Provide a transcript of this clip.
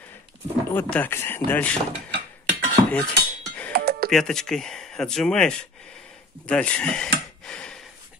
Вот так. Дальше опять пяточкой отжимаешь. Дальше.